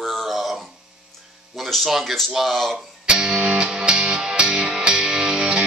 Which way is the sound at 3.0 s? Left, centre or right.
Centre.